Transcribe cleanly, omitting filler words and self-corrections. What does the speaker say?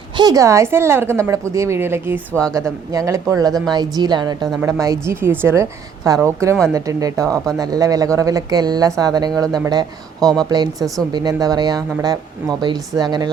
Hey guys, എല്ലാവർക്കും നമ്മുടെ പുതിയ വീഡിയോയിലേക്ക് സ്വാഗതം. ഞങ്ങളിപ്പോൾ ഉള്ളത് മൈജിയിലാണ് കേട്ടോ. നമ്മുടെ മൈജി ഫ്യൂച്ചർ ഫറോക്കിലും വന്നിട്ടുണ്ട് കേട്ടോ. അപ്പോൾ നല്ല വില കുറവിലൊക്കെ എല്ലാ സാധനങ്ങളും നമ്മുടെ ഹോം അപ്ലയൻസസും പിന്നെ എന്താ പറയുക നമ്മുടെ മൊബൈൽസ് അങ്ങനെയുള്ള.